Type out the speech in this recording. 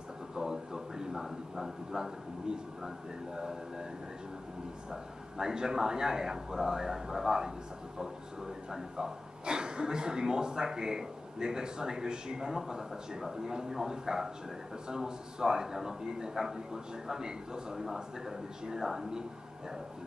Stato tolto prima, durante il comunismo, durante il regime comunista, ma in Germania è ancora valido, è stato tolto solo 20 anni fa. Questo dimostra che le persone che uscivano cosa facevano? Finivano di nuovo in carcere. Le persone omosessuali che erano finite in campi di concentramento sono rimaste per decine d'anni.